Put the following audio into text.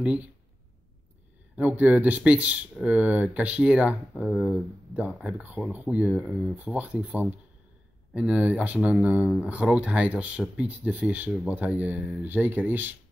League. En ook de spits, Cassierra, daar heb ik gewoon een goede verwachting van. En als een grootheid als Piet de Visser, wat hij zeker is.